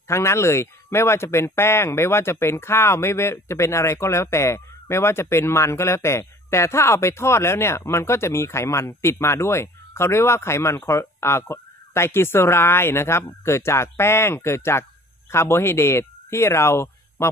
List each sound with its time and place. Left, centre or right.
0.1 s a man's voice: left